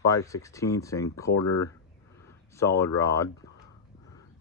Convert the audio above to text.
5/16 and quarter solid rod.